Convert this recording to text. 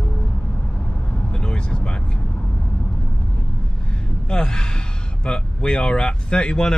The noise is back. But we are at 31